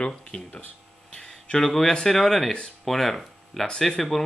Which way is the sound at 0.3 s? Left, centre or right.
Left.